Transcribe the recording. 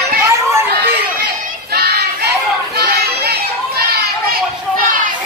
I already beat him.